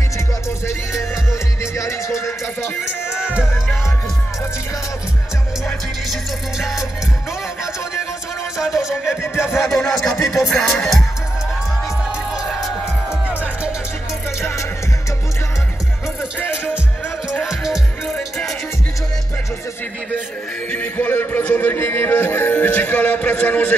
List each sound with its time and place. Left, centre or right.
1.6 s music: left
3.2 s music: centre
8.5 s music: centre
10.2 s speech: centre
10.8 s music: centre
16.3 s music: left
18.0 s music: centre
20.7 s music: left